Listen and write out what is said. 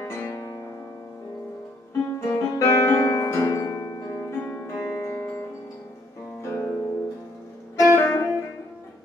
(no speech)